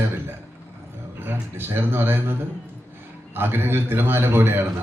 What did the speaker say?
ഇല്ല. ഡിസയർ എന്ന് പറയുന്നത് ആഗ്രഹങ്ങൾ തിരമാല പോലെയാണെന്നാണ്.